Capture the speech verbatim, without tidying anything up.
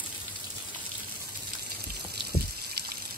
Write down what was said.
(no speech)